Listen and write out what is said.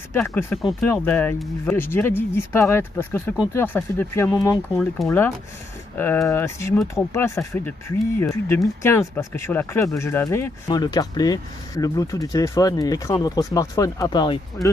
J'espère que ce compteur, il va, je dirais, disparaître, parce que ce compteur, ça fait depuis un moment qu'on l'a. Si je me trompe pas, ça fait depuis 2015, parce que sur la club, je l'avais. Le CarPlay, le Bluetooth du téléphone et l'écran de votre smartphone apparaît. Le